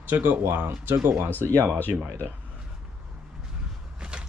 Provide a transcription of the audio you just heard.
这个网是亚马逊买的。